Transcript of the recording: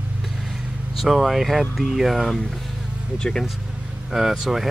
So I had the hey chickens. So I